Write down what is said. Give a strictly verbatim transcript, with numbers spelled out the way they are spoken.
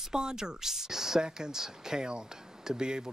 Responders. Seconds count to be able